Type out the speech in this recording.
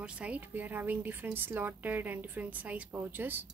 Site. We are having different slotted and different size pouches.